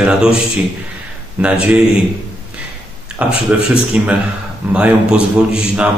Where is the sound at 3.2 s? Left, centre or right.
Centre.